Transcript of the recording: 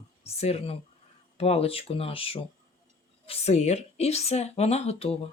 Сирну паличку нашу в сир, і все, вона готова.